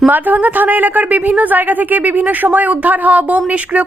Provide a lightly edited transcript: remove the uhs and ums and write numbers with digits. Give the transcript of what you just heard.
মাথাভাঙ্গা থানা এলাকার বিভিন্ন জায়গা থেকে বিভিন্ন সময় উদ্ধার হওয়া বোম নিষ্ক্রিয়।